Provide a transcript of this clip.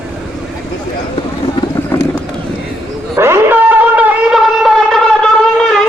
రెండో రౌండ్ 500 అడుగుల దూరాన్ని.